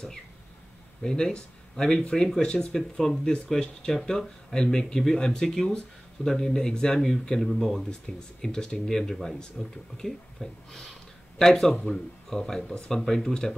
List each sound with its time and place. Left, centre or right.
1.0 s speech: centre
7.9 s speech: centre